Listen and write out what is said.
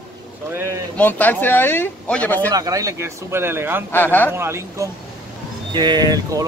Montarse ahí. Oye, pues una Chrysler que es súper elegante. Tenemos una Lincoln que el color.